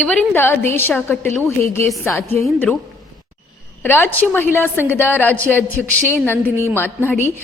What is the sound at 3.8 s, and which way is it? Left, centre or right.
A woman's voice, centre.